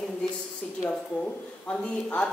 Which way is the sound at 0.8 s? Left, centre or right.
Centre.